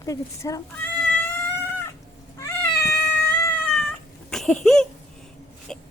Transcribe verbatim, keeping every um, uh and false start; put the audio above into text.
দেখেছি, ছাড়াও।